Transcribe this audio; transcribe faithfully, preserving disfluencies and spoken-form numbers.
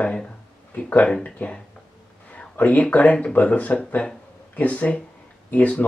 आएगा कि करंट क्या है, और ये करंट बदल सकता है किससे, इस।